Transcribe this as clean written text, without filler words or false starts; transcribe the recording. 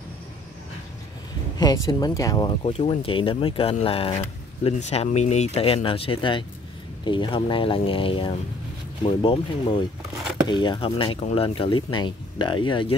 Hi, xin mến chào cô chú anh chị đến với kênh là Linh Sam Mini TNCT. Thì hôm nay là ngày 14 tháng 10. Thì hôm nay con lên clip này để giới